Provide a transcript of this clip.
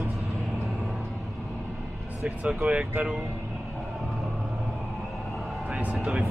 Z těch celkových hektarů. Tady si to.